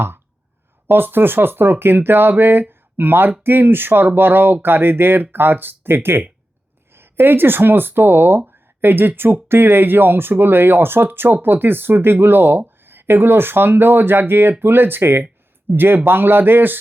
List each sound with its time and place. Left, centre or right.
0.9 s speech: right